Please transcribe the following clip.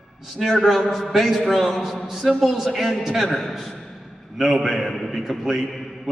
Snare drums, bass drums, cymbals, and tenors. No band would be complete.